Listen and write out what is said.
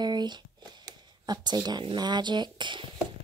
Upside Down Magic.